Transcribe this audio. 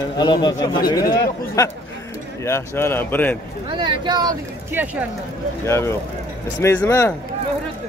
Aloqa qildi. Yaxshi, mana brend. Mana aka oldik 2 yasharni. Gap yo'q. Ismingiz nima? Muhriddin.